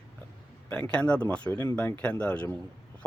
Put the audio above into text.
Ben kendi adıma söyleyeyim. Ben kendi aracımı